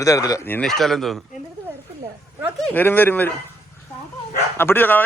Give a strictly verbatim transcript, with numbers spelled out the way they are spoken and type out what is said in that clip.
എടുത്തില്ല, നിന്നെ ഇഷ്ടമല്ലെന്ന് തോന്നുന്നു. വരും വരും വരും. ആ, പിടിച്ചോ.